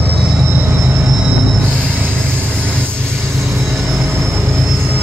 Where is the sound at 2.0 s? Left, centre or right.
Right.